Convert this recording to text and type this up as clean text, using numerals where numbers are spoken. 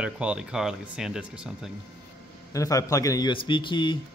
Better quality card, like a SanDisk or something. Then if I plug in a USB key,